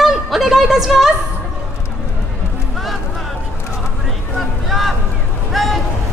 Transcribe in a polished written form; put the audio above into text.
お願いいたします。